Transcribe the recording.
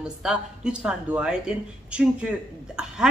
Lütfen dua edin. Çünkü her